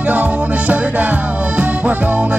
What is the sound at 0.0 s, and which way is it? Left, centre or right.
Music, centre.